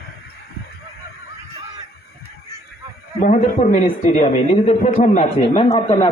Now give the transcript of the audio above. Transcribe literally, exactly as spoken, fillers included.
Mahadevpur mini স্টেডিয়ামে নিজেদের প্রথম ম্যাচে man of the match.